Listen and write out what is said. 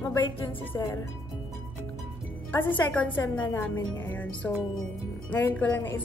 Mabait yun si Sir. Kasi second sem na namin ngayon. So, ngayon ko lang.